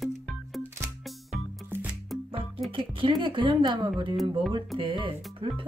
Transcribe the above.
막 이렇게 길게 그냥 담아버리면 먹을 때 불편.